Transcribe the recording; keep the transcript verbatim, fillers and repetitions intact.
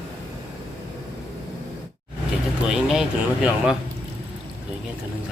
เดี๋ยวจะตัวง่ายๆตัวนึงนะพี่น้องเนาะ ตัวง่ายๆตัวนึง.